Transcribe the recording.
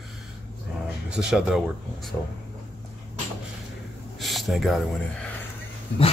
It's a shot that I work on, so thank God it went in.